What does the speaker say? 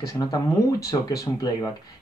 Que se nota mucho que es un playback.